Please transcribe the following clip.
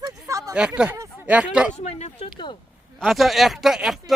একটা একটা, আচ্ছা, একটা একটা।